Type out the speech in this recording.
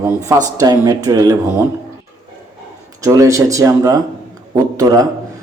এবং first time metro রেলে ভ্রমণ। চলে এসেছি আমরা উত্তরা।